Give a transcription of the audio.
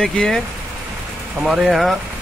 देखिए हमारे यहाँ।